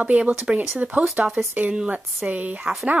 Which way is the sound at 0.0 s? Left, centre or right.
Right.